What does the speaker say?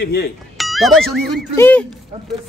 Rien. D'abord, je n'urine plus.